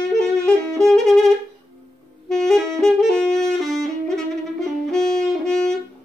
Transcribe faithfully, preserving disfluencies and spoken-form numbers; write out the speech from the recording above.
(no speech)